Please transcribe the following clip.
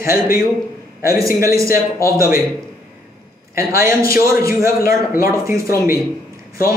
Helped you every single step of the way. And I am sure you have learned a lot of things from me. From